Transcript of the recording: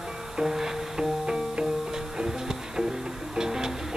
(no speech)